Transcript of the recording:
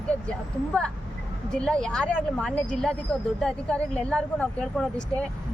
ತುಂಬ ಜಿಲ್ಲಾ ಯಾರೇ ಆಗಲಿ, ಮಾನ್ಯ ಜಿಲ್ಲಾಧಿಕಾರಿ, ದೊಡ್ಡ ಅಧಿಕಾರಿಗಳೆಲ್ಲರಿಗೂ ನಾವು ಕೇಳ್ಕೊಳೋದಿಷ್ಟೇ.